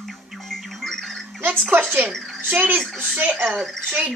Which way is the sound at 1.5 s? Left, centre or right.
Right.